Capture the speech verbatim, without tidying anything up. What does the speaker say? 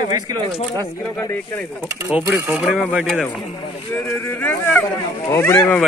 बीस किलो दस किलो का एक नहीं। खोपड़ी खोपड़ी में बैठी देखो, खोपड़ी में।